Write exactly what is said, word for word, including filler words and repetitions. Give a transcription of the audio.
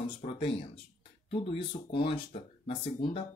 De proteínas. Tudo isso consta na segunda